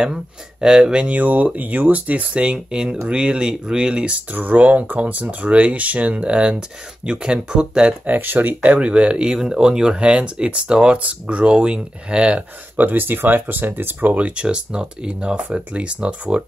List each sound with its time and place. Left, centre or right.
0.0 s speech: centre
4.3 s speech: right; by 7.9 s centre
8.1 s speech: right
8.7 s speech: right
14.1 s speech: right